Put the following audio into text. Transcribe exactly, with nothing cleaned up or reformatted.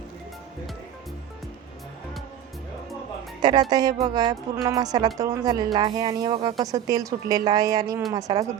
तर आता हे बघा, पूर्ण मसाला तळून झालेला आहे आणि हे बघा कसं तेल सुटलेलं आहे आणि मसालासुद्धा.